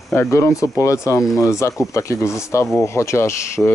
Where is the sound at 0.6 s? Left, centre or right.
Left.